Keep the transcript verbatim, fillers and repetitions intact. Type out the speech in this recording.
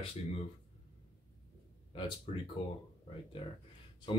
Actually move. That's pretty cool right there. So.